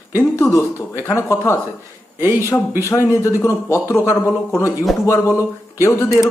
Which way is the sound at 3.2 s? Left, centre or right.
Left.